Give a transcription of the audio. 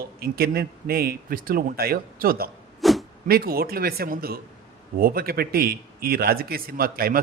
ఇంకెన్ని ట్విస్టులు ఉంటాయో చూద్దాం. మీకు ఓట్లు వేసే ముందు ఓపిక పెట్టి ఈ రాజకీయ సినిమా క్లైమాక్స్.